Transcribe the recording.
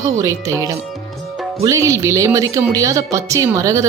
உரைத்த இடம். உலகில் விலை மதிக்க முடியாத பச்சை மரகத.